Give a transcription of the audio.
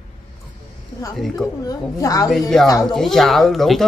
Thì cũng bây giờ chỉ sợ đủ thứ.